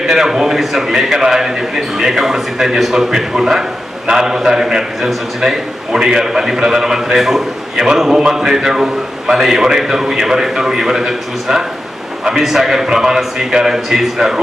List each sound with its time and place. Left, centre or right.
0.0 s a man's voice: centre